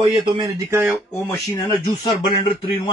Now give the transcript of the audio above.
ये तो मैंने दिखाया वो मशीन है ना, juicer blender 3 in 1।